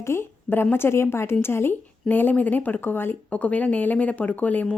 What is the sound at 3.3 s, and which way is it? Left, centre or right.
Speech, left.